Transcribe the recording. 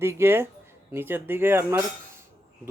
দিকে নিচের দিকে আপনার।